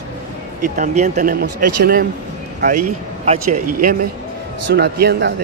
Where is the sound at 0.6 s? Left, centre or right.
Right.